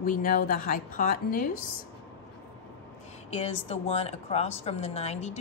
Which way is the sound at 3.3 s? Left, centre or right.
Centre.